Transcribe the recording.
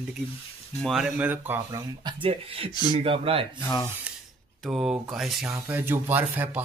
की मारे मैं तो कांप रहा हूँ। अजय तू नहीं कांप रहा है? हाँ। तो गाइस यहाँ पे जो बर्फ है।